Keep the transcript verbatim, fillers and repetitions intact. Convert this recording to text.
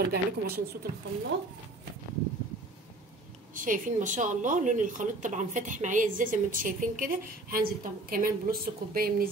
ارجع لكم عشان صوت الخلاط. شايفين ما شاء الله لون الخليط طبعا فاتح معايا إزاي زي ما أنتم شايفين كده. هنزل طب كمان بنص كوباية من.